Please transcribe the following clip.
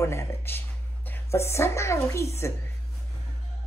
Grinevich. For some odd reason,